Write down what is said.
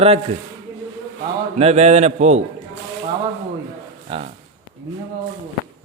ഇറക്ക്, എന്നാൽ വേദന പോവും. പവർ പോയി. ആ. ഇന്ന് പവർ പോയി.